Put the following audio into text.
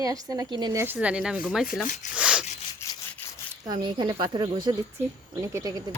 আসছে না কিনে নিয়ে আসছে জানি না, আমি ঘুমাইছিলাম। তো আমি এখানে পাথরে ঘষে দিচ্ছি, উনি কেটে কেটে।